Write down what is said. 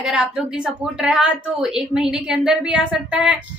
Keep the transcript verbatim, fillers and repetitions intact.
अगर आप लोग की सपोर्ट रहा तो एक महीने के अंदर भी आ सकता है।